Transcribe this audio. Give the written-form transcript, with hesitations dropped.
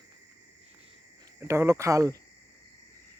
এটা হলো খাল।